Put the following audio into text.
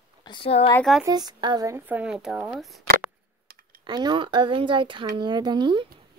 So I got this oven for my dolls. I know ovens are tinier than you.